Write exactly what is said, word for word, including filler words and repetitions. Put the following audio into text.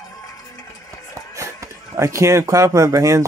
I can't clap with the hands.